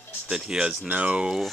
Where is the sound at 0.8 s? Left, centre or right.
Right.